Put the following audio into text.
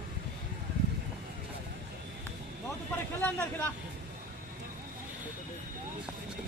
बहुत ऊपर खेला, अंदर खेला।